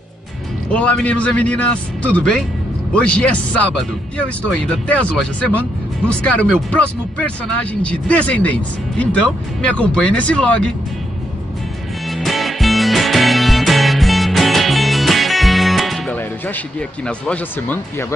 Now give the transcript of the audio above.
Olá meninos e meninas, tudo bem? Hoje é sábado e eu estou indo até as lojas Seman buscar o meu próximo personagem de Descendentes. Então, me acompanhe nesse vlog. Galera, eu já cheguei aqui nas lojas Seman e agora